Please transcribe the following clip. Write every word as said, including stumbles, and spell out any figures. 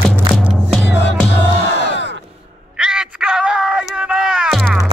市川優馬。